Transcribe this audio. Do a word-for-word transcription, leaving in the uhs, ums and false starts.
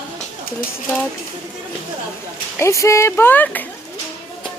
Burası daha güzel. Efe bak.